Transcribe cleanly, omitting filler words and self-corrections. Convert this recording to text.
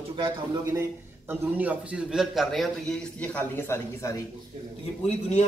चुका है, तो हम लोग इन्हें अंदरूनी ऑफिस विजिट कर रहे हैं, तो ये इसलिए खाली है सारी की सारी। तो ये पूरी दुनिया।